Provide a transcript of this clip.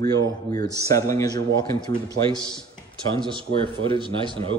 Real weird settling as you're walking through the place. Tons of square footage, nice and open.